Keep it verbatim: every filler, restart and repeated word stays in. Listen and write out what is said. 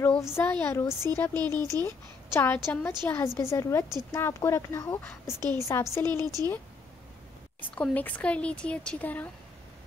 रूह अफ़ज़ा या रोज़ सिरप ले लीजिए, चार चम्मच या हस्ब ज़रूरत जितना आपको रखना हो उसके हिसाब से ले लीजिए। इसको मिक्स कर लीजिए अच्छी तरह।